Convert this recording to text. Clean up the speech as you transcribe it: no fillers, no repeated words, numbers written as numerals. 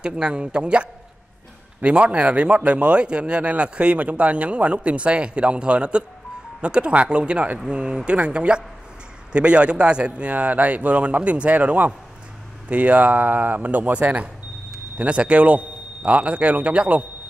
Chức năng chống dắt. Remote này là remote đời mới, cho nên là khi mà chúng ta nhấn vào nút tìm xe thì đồng thời nó kích hoạt luôn chức năng chống dắt. Thì bây giờ chúng ta sẽ đây, vừa rồi mình bấm tìm xe rồi đúng không? Thì mình đụng vào xe này thì nó sẽ kêu luôn. Đó, nó sẽ kêu luôn chống dắt luôn.